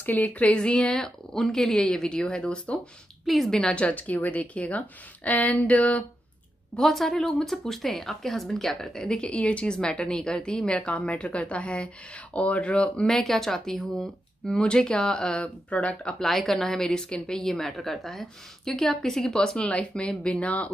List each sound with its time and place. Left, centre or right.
0.0 s a woman's voice: left
3.3 s a woman's voice: centre
3.5 s a woman's voice: left
6.8 s a woman's voice: centre
13.2 s a woman's voice: centre; by 16.2 s left
16.2 s a woman's voice: centre; by 20.7 s left